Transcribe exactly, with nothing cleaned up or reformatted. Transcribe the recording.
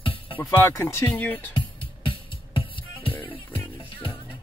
With our continued, let me bring this down.